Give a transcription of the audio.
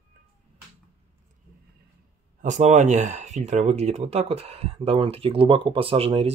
Основание фильтра выглядит вот так вот. Довольно-таки глубоко посаженная резьба.